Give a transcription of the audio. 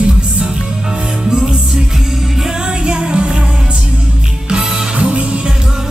무엇을 그려야 할지 고민하고.